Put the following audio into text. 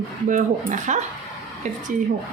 เบอร์ 6 นะคะ FG 6